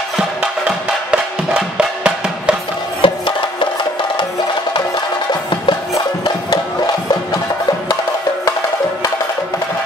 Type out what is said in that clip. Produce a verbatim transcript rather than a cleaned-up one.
(no speech)